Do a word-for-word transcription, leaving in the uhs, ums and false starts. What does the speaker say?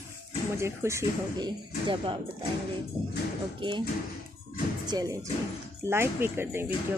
मुझे खुशी होगी जब आप बताएंगे। ओके, चलें जी, लाइक भी कर दें वीडियो।